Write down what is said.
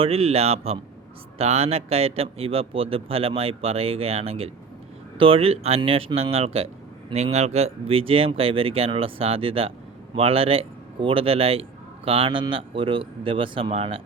തൊഴിൽ ലാഭം, സ്ഥാനക്കയറ്റം ഇവ പൊതുഫലമായി പറയുകയാണെങ്കിൽ തൊഴിൽ അന്വേഷണങ്ങൾക്ക് നിങ്ങൾക്ക് വിജയം കൈവരിക്കാനുള്ള സാധ്യത വളരെ കൂടുതലായി കാണുന്ന ഒരു ദിവസമാണ്.